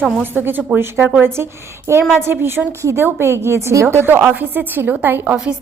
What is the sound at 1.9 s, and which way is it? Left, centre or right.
A woman's voice, right.